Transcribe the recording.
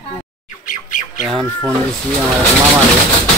এখন ফোন দিছি আমার মামারে।